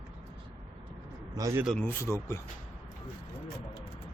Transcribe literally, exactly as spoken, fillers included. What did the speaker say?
낮에도 누수도 없고요.